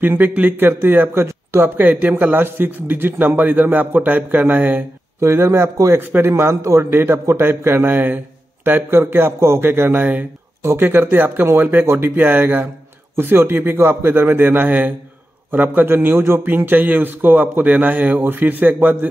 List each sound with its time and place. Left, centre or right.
0.0 s a man's voice: right
1.2 s speech: right
1.8 s a man's voice: right
5.2 s a man's voice: right
5.9 s a man's voice: right
6.3 s a man's voice: right